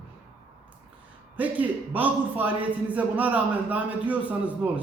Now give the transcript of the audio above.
Peki Bağkur faaliyetinize buna rağmen devam ediyorsanız ne olacak?